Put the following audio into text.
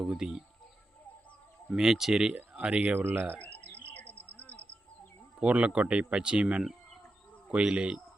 தொகுதி மேச்சேரி அருகே உள்ள பூர்லக்கோட்டை பச்சையம்மன் கோயிலை.